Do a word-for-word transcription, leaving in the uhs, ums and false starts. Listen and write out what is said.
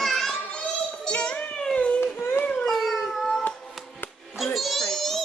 Yay, Haley! Do it straight.